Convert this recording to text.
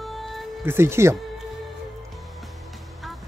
វាស៊ីឈាម។